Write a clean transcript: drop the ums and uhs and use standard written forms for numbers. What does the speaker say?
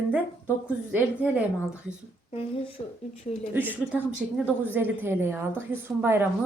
950 TL mi aldık Yusuf? Hı hı, şu üçüyle. Üçlü takım şeklinde 950 TL'ye aldık. Yusuf'un bayramı.